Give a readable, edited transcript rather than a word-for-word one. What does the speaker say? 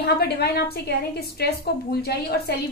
यहाँ पर डिवाइन आपसे कह रहे हैं कि स्ट्रेस को भूल जाइए और सेलिब्रेट।